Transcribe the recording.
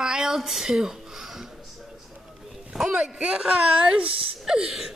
Mile 2. Oh my gosh.